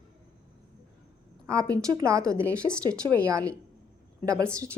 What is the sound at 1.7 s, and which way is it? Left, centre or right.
A woman's voice, centre.